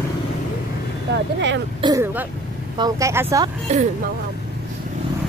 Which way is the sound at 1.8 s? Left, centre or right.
Centre.